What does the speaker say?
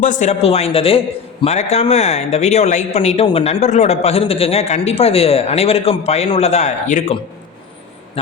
சிறப்பு வாய்ந்தது. மறக்காமல் இந்த வீடியோ லைக் பண்ணிவிட்டு உங்கள் நண்பர்களோட பகிர்ந்துக்குங்க. கண்டிப்பாக இது அனைவருக்கும் பயனுள்ளதாக இருக்கும்.